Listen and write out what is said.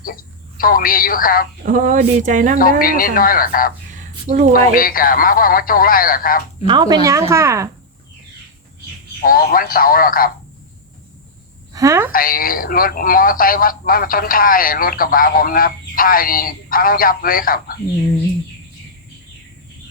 โชคดีอยู่ครับ โอ้ดีใจนำ โชค เด้อ ดีนิดน้อยเหรอครับ บ่รู้ว่า โชคดีกะมาว่ามาโชคไล่เหรอครับ เอาเป็นหยังค่ะ โอ้วันเสาร์เหรอครับ ฮะ ไอ้รถมอไซค์มาชนท้ายรถกระบะผมนะท้ายนี่พังยับเลยครับ อืม